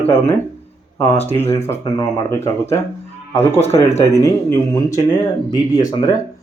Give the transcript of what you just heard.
ಪ್ರಕಾರನೇ steel reinforcement ಮಾಡಬೇಕಾಗುತ್ತೆ. ಅದಕ್ಕೋಸ್ಕರ ಹೇಳ್ತಾ ಇದ್ದೀನಿ, ನೀವು ಮುಂಚೆನೇ BBS ಅಂದರೆ.